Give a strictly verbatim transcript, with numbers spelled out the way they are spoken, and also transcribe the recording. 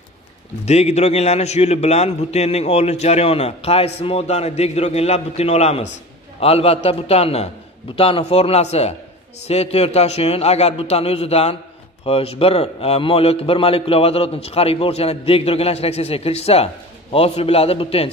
Degidrogenlanish yo'li bilan butenning olinish jarayoni. Qaysi moddani degidrogenlab buten olamiz? Albatta butanni. Butanning formulasi C to'rt H o'n. Agar butan o'zidan xo'sh bir e, mol yoki bir molekula vodorodni chiqarib yuborsa, ya'ni degidrogenlanish reaksiyasiga kirishsa, hosil bo'ladi buten.